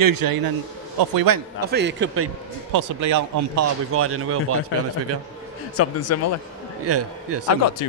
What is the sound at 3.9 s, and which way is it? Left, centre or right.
Speech, right.